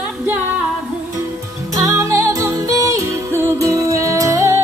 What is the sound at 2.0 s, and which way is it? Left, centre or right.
Music, right.